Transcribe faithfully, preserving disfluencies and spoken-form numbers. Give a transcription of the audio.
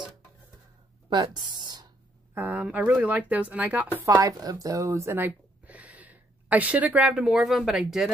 But um, I really like those, and I got five of those, and I, I should have grabbed more of them, but I didn't.